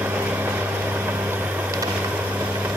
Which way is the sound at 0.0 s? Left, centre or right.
Right.